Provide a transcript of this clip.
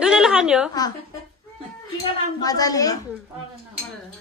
दुधेले खाने हो। मजाले।